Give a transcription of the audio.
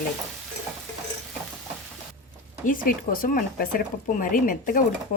ఈ స్వీట్ కోసం మనకు పెసరపప్పు మరీ మెత్తగా.